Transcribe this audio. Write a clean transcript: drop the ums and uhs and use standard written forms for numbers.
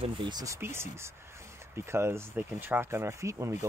Invasive species, because they can track on our feet when we go.